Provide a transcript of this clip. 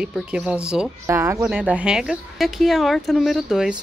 Porque vazou da água, né, da rega. E aqui é a horta número 2.